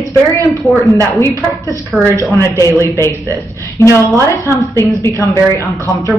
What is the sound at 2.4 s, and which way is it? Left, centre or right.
Speech, right.